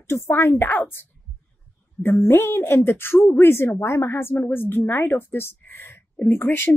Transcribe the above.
To find out the main and the true reason why my husband was denied of this immigration.